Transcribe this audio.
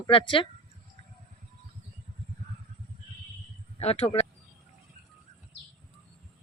ঠোকরাচ্ছে, আবার ঠোকরা।